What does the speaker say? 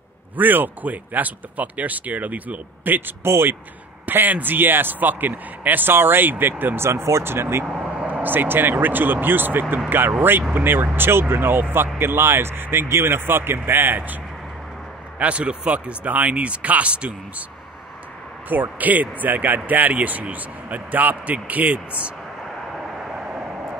Real quick. That's what the fuck they're scared of, these little bitch boy, pansy ass fucking SRA victims, unfortunately. Satanic ritual abuse victims got raped when they were children their whole fucking lives, then given a fucking badge. That's who the fuck is behind these costumes. Poor kids that got daddy issues. Adopted kids.